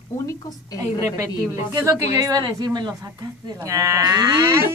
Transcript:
Únicos e irrepetibles. Que es lo que yo iba a decir, me lo sacaste de la boca.